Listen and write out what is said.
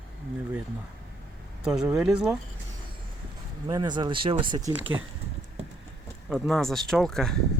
Не видно. Теж вилізло. У мене залишилося тільки одна защолка.